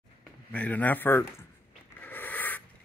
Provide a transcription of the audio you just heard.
Made an effort.